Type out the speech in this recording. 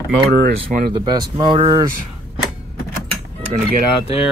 Motor is one of the best motors. We're gonna get out there.